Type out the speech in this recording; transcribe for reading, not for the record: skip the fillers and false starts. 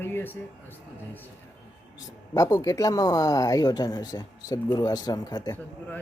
રહીએ છીએ. અસ્તુ, જય શ્રી રામ. બાપુ, કેટલામાં આ આયોજન હશે સદગુરુ આશ્રમ ખાતે? સદગુરુ.